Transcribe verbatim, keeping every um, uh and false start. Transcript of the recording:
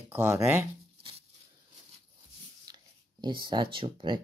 Kore. I sad ću preko